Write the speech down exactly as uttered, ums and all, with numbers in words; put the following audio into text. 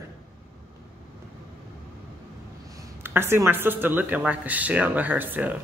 I see my sister looking like a shell of herself.